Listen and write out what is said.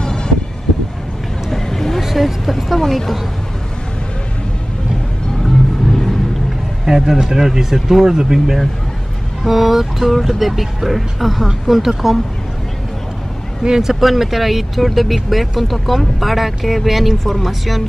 No sé, está bonito. Este letrero que dice Tour the Big Bear. Oh, Tour the Big Bear, ajá, punto com. Miren, se pueden meter ahí tourthebigbear.com para que vean información.